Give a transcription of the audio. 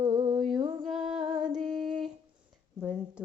ಯುಗಾದಿ ಬಂತು.